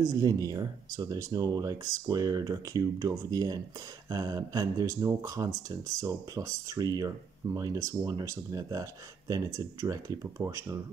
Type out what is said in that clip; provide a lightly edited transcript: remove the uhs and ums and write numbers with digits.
Is linear, so there's no like squared or cubed over the n, and there's no constant, so plus 3 or minus 1 or something like that, then it's a directly proportional.